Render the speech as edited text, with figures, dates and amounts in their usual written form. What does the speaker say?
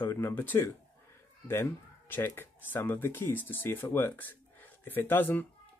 Code number 2. Then check some of the keys to see if it works. If it doesn't,